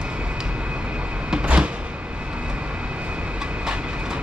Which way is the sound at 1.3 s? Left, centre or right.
Right.